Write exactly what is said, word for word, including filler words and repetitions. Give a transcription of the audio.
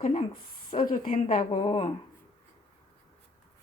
그냥 써도 된다고.